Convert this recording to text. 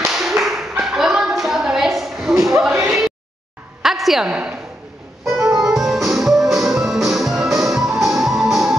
¿Podemos empezar otra vez? Por favor. Acción.